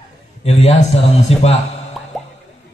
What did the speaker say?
Ilyas sareng Sipa.